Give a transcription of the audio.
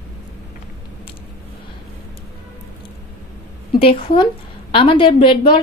দেখুন, আমাদের ব্রেড বল।